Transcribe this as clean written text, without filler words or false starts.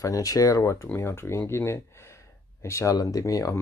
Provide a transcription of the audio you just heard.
Fanya share watumie watu wengine inshallah ndimi.